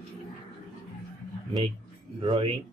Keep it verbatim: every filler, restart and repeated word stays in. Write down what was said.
Make drawing.